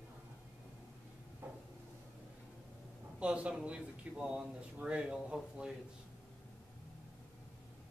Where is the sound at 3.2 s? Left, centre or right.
Centre.